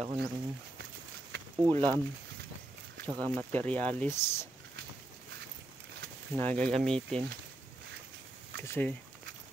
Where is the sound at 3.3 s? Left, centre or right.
Centre.